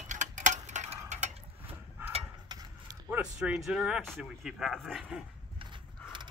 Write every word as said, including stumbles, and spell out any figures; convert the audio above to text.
What a strange interaction we keep having.